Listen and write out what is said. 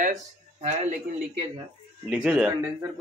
Gas है लेकिन leakage है, लीकेज है। कंडेंसर।